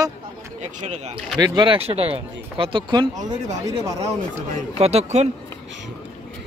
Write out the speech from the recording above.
100 টাকা। বেড ভাড়া 100 টাকা। কতক্ষণ? অলরেডি ভাবিরে ভাড়াও নিয়েছে ভাই। কতক্ষণ?